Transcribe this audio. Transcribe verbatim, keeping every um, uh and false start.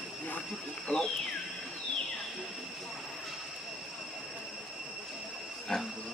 Hello.